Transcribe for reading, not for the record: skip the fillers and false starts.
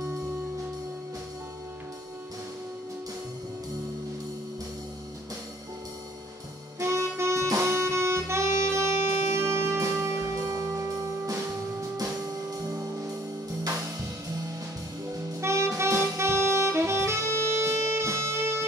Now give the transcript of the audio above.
(no speech)